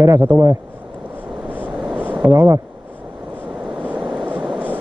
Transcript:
Perässä tulee. Ota, ota.